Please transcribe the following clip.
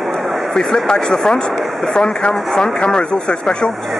If we flip back to the front, the front camera is also special.